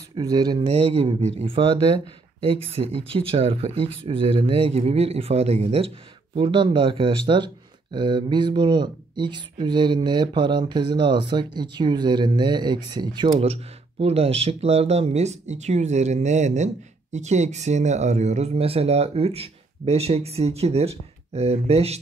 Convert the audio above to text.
Üzeri n gibi bir ifade eksi 2 çarpı x üzeri n gibi bir ifade gelir. Buradan da arkadaşlar biz bunu x üzeri n parantezine alsak 2 üzeri n eksi 2 olur. Buradan şıklardan biz 2 üzeri n'nin 2 eksiğini arıyoruz. Mesela 3 5 eksi 2'dir. 5.